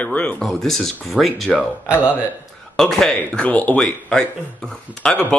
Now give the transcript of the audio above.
Room. Oh, this is great, Joe. I love it. Okay, cool. Wait, I have a